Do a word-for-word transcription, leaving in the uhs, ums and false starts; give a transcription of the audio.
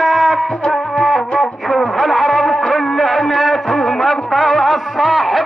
شوف العرب كلها ماتوا وما بقى الصاحب.